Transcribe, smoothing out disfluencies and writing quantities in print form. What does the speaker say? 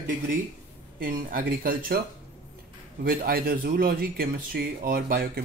Degree in agriculture with either zoology, chemistry or biochemistry.